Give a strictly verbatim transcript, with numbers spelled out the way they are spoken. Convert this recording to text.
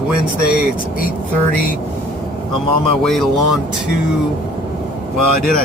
Wednesday, it's eight thirty. I'm on my way to Lawn two. Well, I did.